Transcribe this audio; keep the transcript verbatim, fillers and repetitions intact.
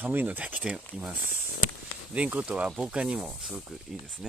寒いので着ています。レインコートは防寒にもすごくいいですね。